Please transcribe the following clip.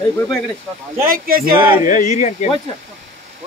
Jai KCR.